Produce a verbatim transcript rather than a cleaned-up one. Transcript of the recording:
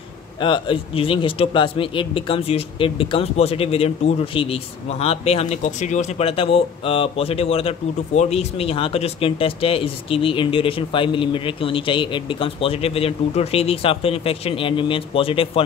Using histoplasmin, it becomes it becomes positive within two to three weeks. वहाँ पे हमने coccidiosis में पढ़ा था, वो पॉजिटिव हो रहा था to to four weeks में। यहाँ का जो स्किन टेस्ट है, इसकी भी induration five millimetre की होनी चाहिए। It becomes positive within two to three weeks after infection and remains positive for।